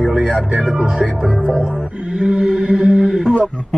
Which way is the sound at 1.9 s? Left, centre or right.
Right.